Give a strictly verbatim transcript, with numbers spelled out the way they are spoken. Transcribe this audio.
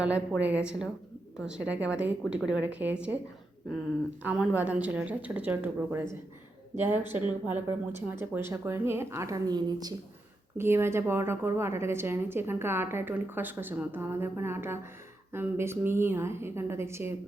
তলায় পড়ে গেছিলো, তো সেটাকে আবার দেখি কুটি কুটি করে খেয়েছে। আমন্ড বাদাম ছিল ওটা, ছোটো ছোটো টুকরো করেছে। যাই হোক, সেগুলো ভালো করে মুছে মাছে পরিষ্কার করে নিয়ে আটা নিয়ে নিচ্ছি। ঘি ভাজা পরোটা করবো, আটাটাকে চেয়ে নিচ্ছি। এখানকার আটা একটুখানি খসখসে মতো, আমাদের ওখানে আটা বেশ মিহি হয়, এখানটা দেখছি।